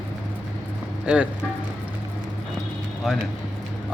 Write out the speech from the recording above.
Evet. Aynen.